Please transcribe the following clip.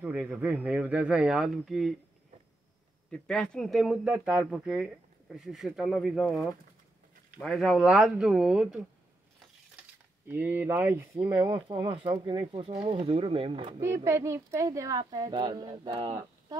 Natureza, vermelho, desenhado, que de perto não tem muito detalhe, porque precisa você estar na visão ampla. Mas ao lado do outro e lá em cima é uma formação que nem fosse uma moldura mesmo. E Pedrinho perdeu a pedra.